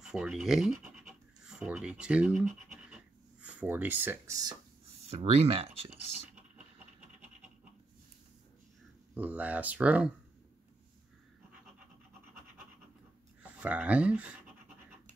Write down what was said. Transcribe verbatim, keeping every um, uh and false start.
forty-eight, forty-two, forty-six. Three matches. Last row. Five,